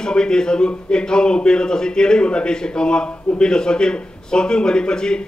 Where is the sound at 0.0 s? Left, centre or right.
Left.